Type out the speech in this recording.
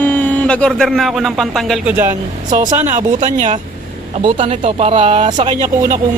Nag-order na ako ng pantanggal ko dyan. So sana abutan niya. Abutan ito para sa kanya ko una kung